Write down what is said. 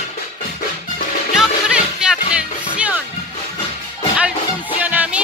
No preste atención al funcionamiento.